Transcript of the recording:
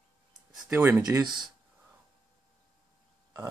Still images.